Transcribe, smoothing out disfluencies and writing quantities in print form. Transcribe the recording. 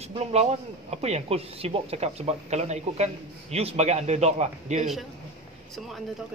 Sebelum lawan, apa yang Coach Sibok cakap? Sebab kalau nak ikutkan, you sebagai underdog lah. Dia Asia, semua underdog.